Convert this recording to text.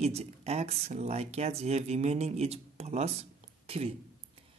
Is x, like as here remaining is plus 3.